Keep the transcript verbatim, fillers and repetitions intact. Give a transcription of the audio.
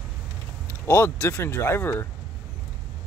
Oh, different driver.